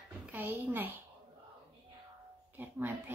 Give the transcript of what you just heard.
Cái này. Get my.